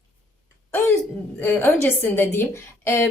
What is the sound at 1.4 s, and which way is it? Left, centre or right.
Speech, left.